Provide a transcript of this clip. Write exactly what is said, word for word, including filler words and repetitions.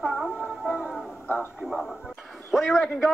Ask your mother. What do you reckon, guys?